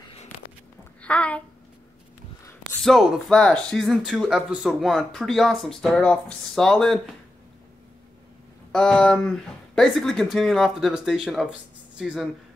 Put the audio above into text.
Hi. So, The Flash, Season 2, Episode 1. Pretty awesome. Started off solid. Basically continuing off the devastation of Season